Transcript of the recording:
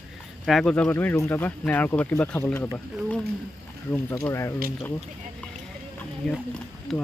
ৰায়, ক'ত যাবা তুমি? ৰুম যাবা নে আৰু ক'ৰবাত কিবা খাবলৈ যাবা? ৰুম যাব ৰায়, ৰুম যাব। ইয়াততো।